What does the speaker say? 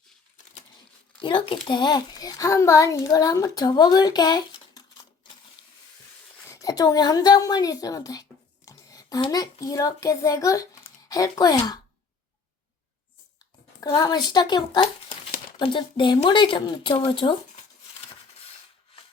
이렇게 돼. 한번 이걸 한번 접어볼게. 자, 종이 한 장만 있으면 돼. 나는 이렇게 색을 할 거야. 그럼 한번 시작해볼까? 먼저 네모를 좀 접어줘.